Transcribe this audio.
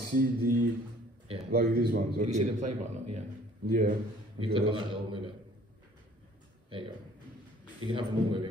C, D, Yeah. Like these ones. Okay. Can you see the play button at the end? Yeah. You click on that, it'll move it. There you go. You can have them all moving.